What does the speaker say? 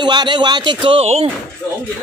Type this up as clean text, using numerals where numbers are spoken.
Để qua chứ cưa uổng.